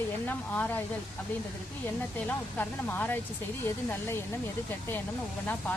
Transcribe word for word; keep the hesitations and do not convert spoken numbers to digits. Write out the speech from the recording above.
எண்ணம் ஆராய்தல் அப்படின்றது இருக்கு. எண்ணத்தை எல்லாம் உட்கார்ந்து நம்ம ஆராய்ச்சி செய்து எது நல்ல எண்ணம், எது கெட்ட எண்ணம்னு ஒவ்வொன்றா.